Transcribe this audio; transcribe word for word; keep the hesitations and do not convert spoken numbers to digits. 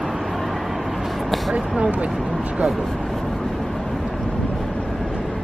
Right now, in Chicago.